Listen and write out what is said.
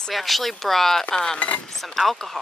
We actually brought some alcohol.